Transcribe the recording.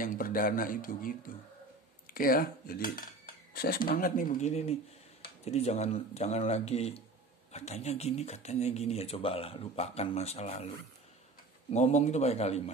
Yang perdana itu gitu. Oke ya, jadi saya semangat nih begini nih. Jadi jangan lagi katanya gini, katanya gini ya, cobalah lupakan masa lalu. Ngomong itu pakai kalimat.